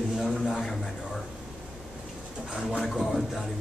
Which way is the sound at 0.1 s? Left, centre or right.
Centre.